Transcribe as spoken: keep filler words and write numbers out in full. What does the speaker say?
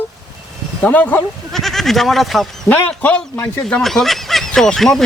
জামা খোল। জামাটা থাপ। না, খোল, মানুষের জামা খোল, চশমা।